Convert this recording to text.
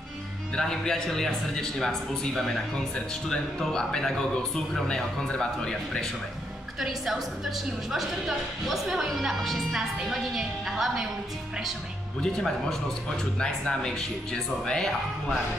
Drahí priatelia, srdečne vás pozývame na koncert študentov a pedagógov súkromného konzervatória v Prešove, ktorý sa uskutoční už vo štvrtok 8. júna o 16. hodine na hlavnej ulici v Prešove. Budete mať možnosť počuť najznámejšie jazzové a populárne